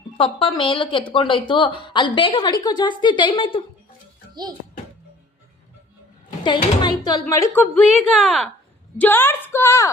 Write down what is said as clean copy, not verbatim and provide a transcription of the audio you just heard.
ಪಪ್ಪ ಮೇಲಕ್ಕೆ ಎತ್ಕೊಂಡೋಯ್ತು. ಅಲ್ಲಿ ಬೇಗ ಮಡಿಕೋ, ಜಾಸ್ತಿ ಟೈಮ್ ಆಯ್ತು, ಟೈಮ್ ಆಯ್ತು. ಅಲ್ಲಿ ಮಡಿಕೋ ಬೇಗ, ಜೋಡ್ಸ್ಕೋ.